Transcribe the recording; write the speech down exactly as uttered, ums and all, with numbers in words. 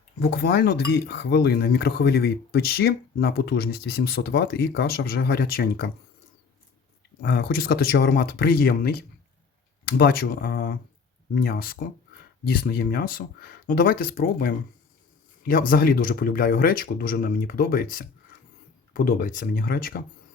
Буквально дві хвилини в мікрохвильовій печі на потужність вісімсот ват, і каша вже гаряченька. Хочу сказати, що аромат приємний. Бачу м'яско. Дійсно є м'ясо. Ну, давайте спробуємо. Я взагалі дуже полюбляю гречку, дуже вона мені подобається. Подобається мені гречка.